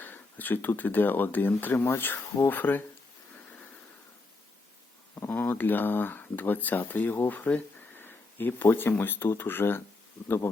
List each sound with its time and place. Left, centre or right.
0.0 s speech: left
5.1 s speech: left